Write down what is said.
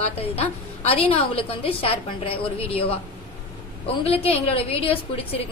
பார்த்தது தான். அதையும் நான் உங்களுக்கு வந்து ஷேர் பண்றேன் ஒரு வீடியோவா. உங்களுக்கு எங்களோட வீடியோஸ் பிடிச்சிருக்கு.